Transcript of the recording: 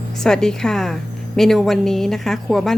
สวัสดีค่ะ เมนูวันนี้นะคะ ครัวบ้าน